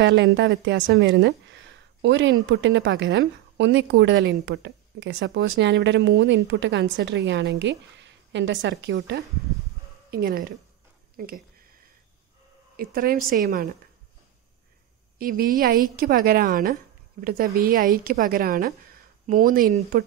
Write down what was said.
എന്താ വ്യത്യാസം വരുന്നത്? ഒരു ഇൻപുട്ടിന് പകരം ഒന്നിൽ കൂടുതൽ input. Okay, suppose ഞാനിവിടെ ഒരു 3 ഇൻപുട്ട് കൺസിഡർ ചെയ്യുകയാണെങ്കിൽ എന്റെ സർക്യൂട്ട് ഇങ്ങനെ വരും. ഓക്കെ, ഇത്രയും സെയിം ആണ്. ഈ വി ഐക്ക് പകരമാണ്, ഇവിടുത്തെ വി ഐക്ക് പകരമാണ് 3 ഇൻപുട്ട്.